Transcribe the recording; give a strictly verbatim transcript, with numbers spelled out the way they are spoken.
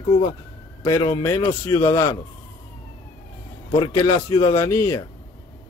Cuba, pero menos ciudadanos. Porque la ciudadanía